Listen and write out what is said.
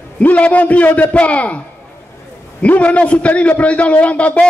Nous l'avons dit au départ, nous venons soutenir le président Laurent Gbagbo.